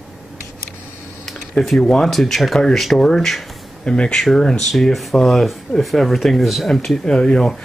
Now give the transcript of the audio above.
If you want to check out your storage and make sure and see if everything is empty, you know,